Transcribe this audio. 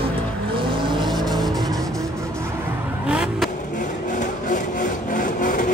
(no speech)